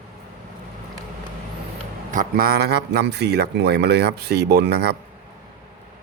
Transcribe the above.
ถัดมานะครับนำ4หลักหน่วยมาเลยครับ4บนนะครับ